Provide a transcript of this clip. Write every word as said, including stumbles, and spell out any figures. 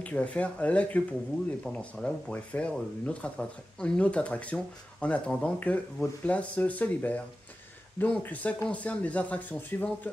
Qui va faire la queue pour vous et pendant ce temps-là, vous pourrez faire une autre, attra- une autre attraction en attendant que votre place se libère. Donc, ça concerne les attractions suivantes.